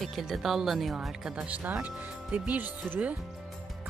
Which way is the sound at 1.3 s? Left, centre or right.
Right.